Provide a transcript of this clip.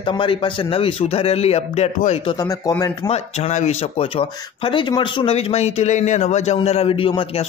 તમારી પાસે નવી સુધારેલી અપડેટ હોય તો તમે કોમેન્ટમાં જણાવી શકો છો. ફરી જ મળશું નવી જ માહિતી લઈને નવા જ આવનારા વિડીયોમાં. ત્યાં.